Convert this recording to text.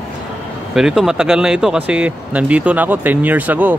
Pero ito matagal na ito kasi nandito na ako 10 years ago.